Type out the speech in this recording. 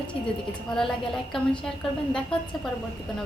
যদি কিছু ভালো লাগে like comment share করবেন। দেখা হচ্ছে পরবর্তী কোনো।